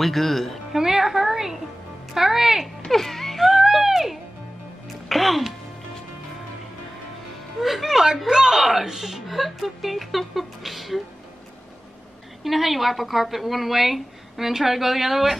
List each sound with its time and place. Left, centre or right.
0.0 s a woman's voice: centre
0.7 s a woman's voice: centre
2.9 s music: centre
3.4 s music: centre
5.0 s speech: centre
7.6 s a woman's voice: centre
8.3 s a woman's voice: centre
12.4 s a woman's voice: centre